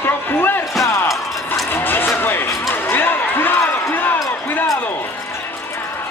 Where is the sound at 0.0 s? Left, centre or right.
Left.